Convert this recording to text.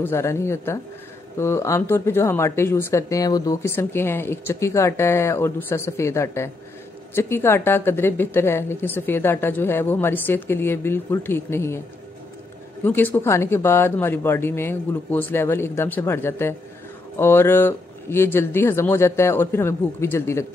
गुजारा नहीं होता। तो आमतौर पे जो हम आटे यूज़ करते हैं वो दो किस्म के हैं, एक चक्की का आटा है और दूसरा सफ़ेद आटा है। चक्की का आटा कदरे बेहतर है, लेकिन सफ़ेद आटा जो है वो हमारी सेहत के लिए बिल्कुल ठीक नहीं है, क्योंकि इसको खाने के बाद हमारी बॉडी में ग्लूकोज लेवल एकदम से बढ़ जाता है और ये जल्दी हज़म हो जाता है और फिर हमें भूख भी जल्दी लगती है।